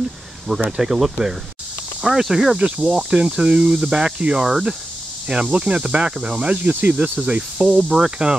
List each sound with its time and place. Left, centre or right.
0.7 s speech: centre